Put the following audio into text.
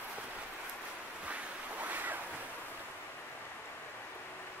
(no speech)